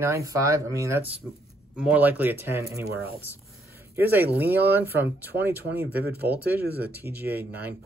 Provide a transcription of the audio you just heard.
9.5. I mean, that's more likely a 10 anywhere else. Here's a Leon from 2020 Vivid Voltage. This is a TGA 9.